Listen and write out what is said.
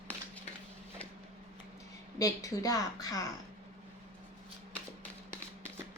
เด็กถือดาบค่ะ